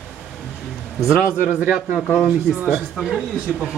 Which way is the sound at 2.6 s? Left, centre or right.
Right.